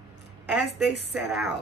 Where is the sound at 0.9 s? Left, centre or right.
Left.